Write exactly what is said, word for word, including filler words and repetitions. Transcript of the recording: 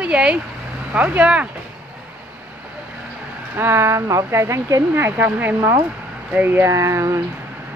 Quý vị, khổ chưa? À, một tây tháng chín hai không hai mốt thì à,